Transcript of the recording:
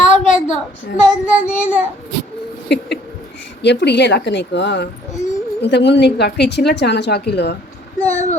ఎప్పుడు ఇలేదు అక్క నీకు? ఇంతకుముందు నీకు అక్క ఇచ్చిందా చాలా చాకీలు? లేదు.